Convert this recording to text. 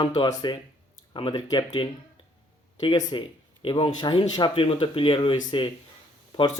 শান্ত আছে আমাদের ক্যাপ্টেন, ঠিক আছে, এবং শাহিন শাহরির মতো প্লেয়ার রয়েছে।